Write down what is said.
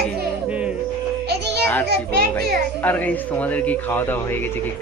আর কি বলবো গাইস। আর গাইস, তোমাদের কি খাওয়া দাওয়া হয়ে গেছে কি?